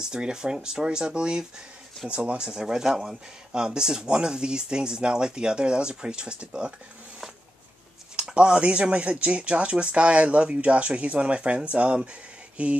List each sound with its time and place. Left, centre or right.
0.0 s speech: centre
8.2 s speech: centre